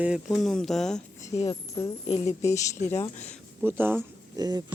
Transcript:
Bunun da fiyatı 55 lira. Bu da.